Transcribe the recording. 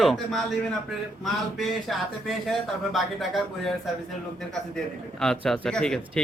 মাল দিবেন আপনি, মাল পেয়ে এসে হাতে পেয়ে এসে তারপর বাকি টাকা কুরিয়ার সার্ভিসের লোকদের কাছে দিয়ে দিবেন। আচ্ছা আচ্ছা, ঠিক আছে।